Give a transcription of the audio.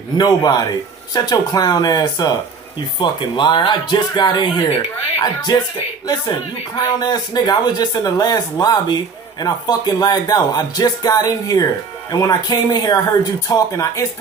Nobody. Shut your clown ass up, you fucking liar. I just got in here. Listen, you clown ass nigga. I was just in the last lobby and I fucking lagged out. I just got in here. And when I came in here, I heard you talking. I instantly